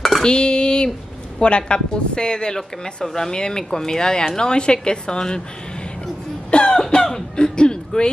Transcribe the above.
Y por acá puse de lo que me sobró a mí de mi comida de anoche, que son.